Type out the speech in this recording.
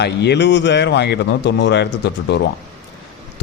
70,000 வாங்கிட்டு இருந்தோம் 90,000 தொட்டுட்டு வருவான்.